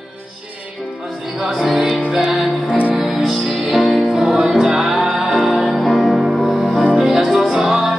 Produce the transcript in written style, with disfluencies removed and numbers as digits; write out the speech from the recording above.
Az igaz ügyben hűség voltál. Én ezt az